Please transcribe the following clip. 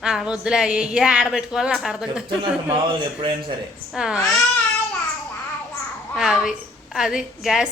వద్దులే, ఏ ఆడబెట్టుకోవాలి నాకు అర్థం కాదు. చెప్తున్నాను మామూలుగా ఎప్పుడైనా సరే. అవి అది గ్యాస్.